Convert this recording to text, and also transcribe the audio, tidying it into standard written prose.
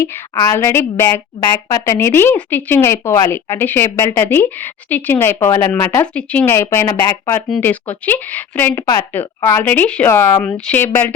Already back part అనేది stitching అయిపోవాలి, అంటే షేప్ బెల్ట్ అది స్టిచ్చింగ్ అయిపోవాలన్నమాట. స్టిచ్చింగ్ అయిపోయిన బ్యాక్ పార్ట్ని తీసుకొచ్చి front part already shape belt.